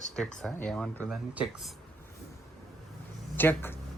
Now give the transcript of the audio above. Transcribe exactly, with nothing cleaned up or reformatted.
స్టెప్సా ఏమంటారు దాన్ని? Checks, check.